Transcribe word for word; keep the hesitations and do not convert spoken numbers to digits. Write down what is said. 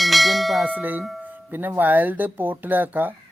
Indian പാസ്ലൈൻ, പിന്നെ wild പോർട്ടുലാക്ക.